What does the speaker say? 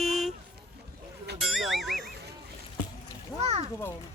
이거 봐.